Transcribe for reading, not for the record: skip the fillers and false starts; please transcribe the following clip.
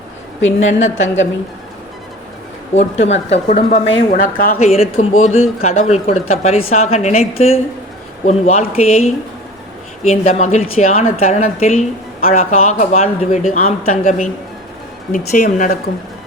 பின்னென்ன தங்கமே, ஒட்டுமொத்த குடும்பமே உனக்காக இருக்கும்போது கடவுள் கொடுத்த பரிசாக நினைத்து உன் வாழ்க்கையை இந்த மகிழ்ச்சியான தருணத்தில் அழகாக வாழ்ந்துவிடு. ஆம் தங்கமே, நிச்சயம் நடக்கும்.